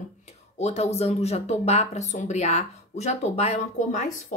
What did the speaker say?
Ou tá usando o jatobá para sombrear. O jatobá é uma cor mais forte.